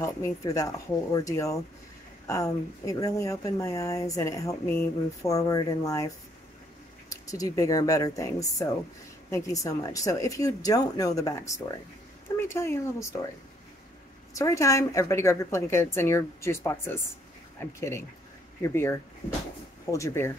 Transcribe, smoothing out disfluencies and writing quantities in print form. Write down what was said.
Helped me through that whole ordeal. It really opened my eyes and it helped me move forward in life to do bigger and better things. So thank you so much. So if you don't know the backstory, let me tell you a little story. Story time. Everybody grab your blankets and your juice boxes. I'm kidding. Your beer. Hold your beer.